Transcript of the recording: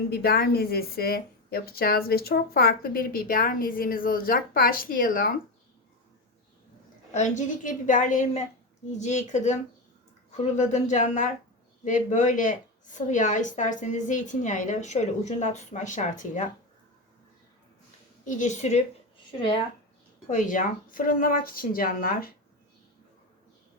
Biber mezesi yapacağız ve çok farklı bir biber mezemiz olacak. Başlayalım. Öncelikle biberlerimi iyice yıkadım, kuruladım canlar ve böyle sıvı yağ, isterseniz zeytinyağıyla şöyle ucundan tutmak şartıyla iyice sürüp şuraya koyacağım. Fırınlamak için canlar.